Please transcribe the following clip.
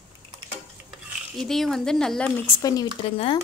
இதையும் வந்து நல்லா மிக்ஸ் பண்ணி விட்டுருங்க.